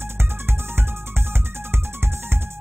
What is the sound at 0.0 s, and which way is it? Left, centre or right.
Music, right.